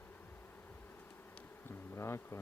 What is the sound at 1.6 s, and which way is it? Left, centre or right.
Bee, left.